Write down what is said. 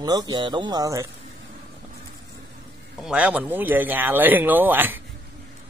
Nước về đúng là thiệt. Không lẽ mình muốn về nhà liền luôn các bạn.